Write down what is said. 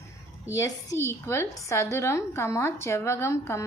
S equal சதுரம் comma செவ்வகம்.